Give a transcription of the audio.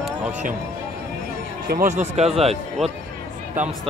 В общем, что можно сказать? Вот там